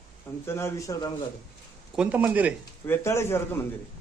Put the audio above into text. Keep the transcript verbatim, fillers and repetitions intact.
आमचं नाव विशाल राम जाधव. कोणतं मंदिर आहे? वेताळेश्वराचं मंदिर आहे.